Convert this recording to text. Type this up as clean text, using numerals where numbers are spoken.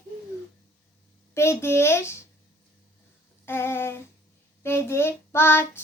Bedir, Baki.